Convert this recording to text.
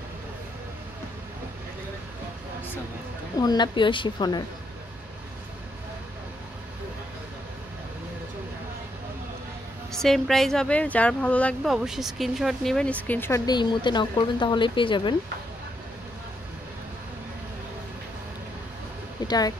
ওড়না পিওর শিফনের। Same price হবে। যার ভালো লাগবে অবশ্যই স্ক্রিনশট নেবেন, স্ক্রিনশট দিয়ে ইমোতে নক করবেন, তাহলেই পেয়ে যাবেন। এটা।